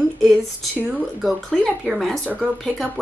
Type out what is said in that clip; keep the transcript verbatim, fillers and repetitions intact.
Is to go clean up your mess or go pick up